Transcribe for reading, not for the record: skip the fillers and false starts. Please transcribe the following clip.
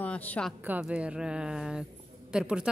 A Sciacca per portare.